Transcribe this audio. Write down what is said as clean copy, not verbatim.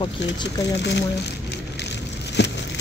Пакетика, я думаю.